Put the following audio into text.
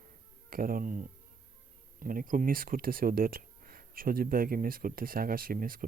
কারণ মানে খুব মিস করতেছি ওদের। সজীব ভাইকে মিস করতেছি, আকাশকে মিস।